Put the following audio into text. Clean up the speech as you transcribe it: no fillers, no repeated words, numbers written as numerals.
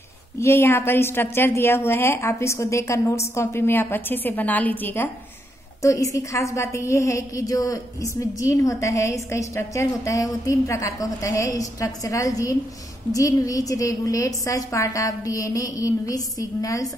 ये यहाँ पर स्ट्रक्चर दिया हुआ है, आप इसको देखकर नोट्स कॉपी में आप अच्छे से बना लीजिएगा। तो इसकी खास बात ये है कि जो इसमें जीन होता है, इसका स्ट्रक्चर होता है, वो तीन प्रकार का होता है। Structural gene, gene which regulate such part of DNA in which signals।